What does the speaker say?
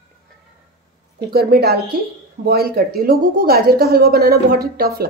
Cooker में डाल के बॉईल करती हूँ। लोगों को गाजर का हलवा बनाना बहुत ही टफ लगता है।